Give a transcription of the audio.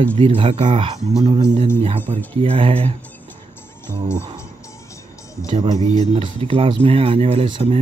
दीर्घा का मनोरंजन यहाँ पर किया है। तो जब अभी ये नर्सरी क्लास में है, आने वाले समय।